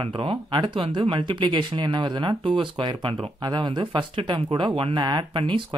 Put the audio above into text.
பண்ணுறோம். அடுத்து வந்து மல்டிப்ளிகேஷன்ல என்ன வருதுன்னா 2 ஸ்கொயர் பண்ணுறோம். அதான் வந்து ஃபர்ஸ்ட் டேர்ம் கூட 1 ஆட் பண்ணி ஸ்கொயர்.